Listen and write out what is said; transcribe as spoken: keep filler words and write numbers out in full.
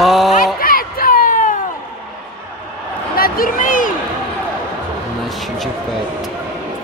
Attento! Da dormire! Nasce Geppetto.